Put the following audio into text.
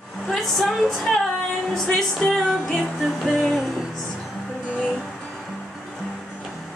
But sometimes they still get the best of me.